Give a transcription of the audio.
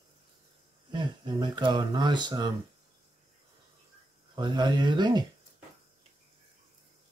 Yeah, and make our nice faiai elegi.